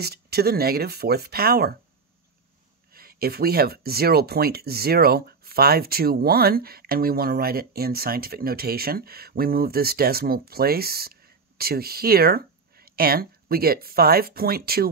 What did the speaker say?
To the negative fourth power. If we have 0.0521 and we want to write it in scientific notation, we move this decimal place to here and we get 5.21